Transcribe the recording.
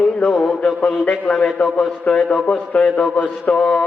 হইল, যখন দেখলাম এত কষ্ট, এত কষ্ট, এত কষ্ট।